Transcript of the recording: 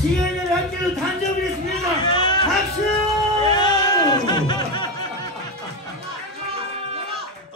親愛なるアキラの誕生日です。皆さん拍手。